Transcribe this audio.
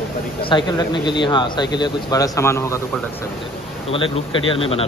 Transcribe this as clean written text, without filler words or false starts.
Cycle रखने के लिए, हाँ साइकिल या कुछ बड़ा सामान होगा तो ऊपर रख सकते हैं। तो वाला एक रूफ कैरियर में बना।